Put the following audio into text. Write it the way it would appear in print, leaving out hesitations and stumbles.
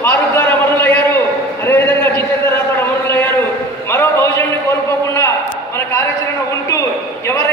ఫారూక్ గారు అమరులయ్యారు, అదేవిధంగా జితేందర్ రాథోడ్ అమరులయ్యారు. మరో బహుజనుని కోల్పోకుండా మన కార్యాచరణ ఉంటూ ఎవరైతే